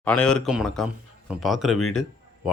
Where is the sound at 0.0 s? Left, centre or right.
Centre.